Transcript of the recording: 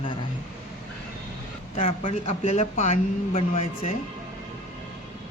आहे. तर आपल्याला पान बनवायचं आहे.